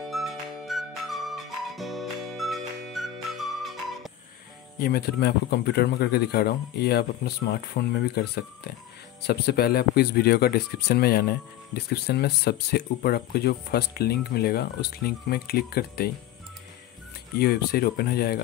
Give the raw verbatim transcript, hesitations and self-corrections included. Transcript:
ये मेथड मैं आपको कंप्यूटर में करके दिखा रहा हूँ, ये आप अपने स्मार्टफोन में भी कर सकते हैं। सबसे पहले आपको इस वीडियो का डिस्क्रिप्शन में जाना है। डिस्क्रिप्शन में सबसे ऊपर आपको जो फर्स्ट लिंक मिलेगा उस लिंक में क्लिक करते ही ये वेबसाइट ओपन हो जाएगा।